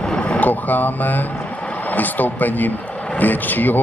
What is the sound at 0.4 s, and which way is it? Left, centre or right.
Speech, left.